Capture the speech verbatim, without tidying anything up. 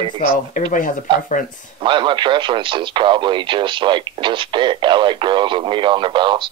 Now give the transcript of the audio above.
Though everybody has a preference. My my preference is probably just like just thick. I like girls with meat on their bones.